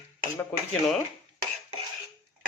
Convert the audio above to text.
நல்லா கொதிக்கணும்.